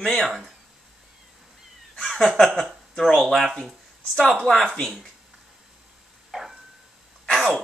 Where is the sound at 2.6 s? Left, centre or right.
Centre.